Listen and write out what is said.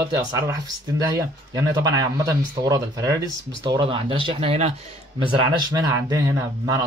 اسعارها راحت في 60 داهية، لأن هي طبعا عامة مستورده، الفراريس مستورده، ما عندناش إحنا هنا، ما زرعناش منها عندنا هنا بمعنى.